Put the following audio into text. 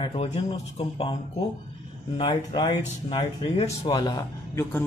Nitrogen उस compound को nitrites nitrates वाला जो।